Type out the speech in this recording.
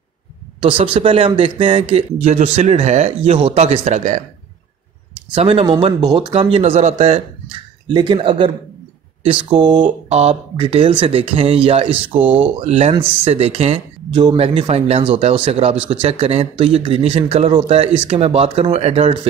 तो सबसे पहले हम देखते हैं कि ये जो सिलिड है ये होता किस तरह का है। सामीन, अमूमन बहुत कम ये नज़र आता है, लेकिन अगर इसको आप डिटेल से देखें या इसको लेंस से देखें, जो मैग्नीफाइंग लेंस होता है उससे अगर आप इसको चेक करें तो ये greenish in colour होता है। इसके मैं बात करूँ एडल्ट।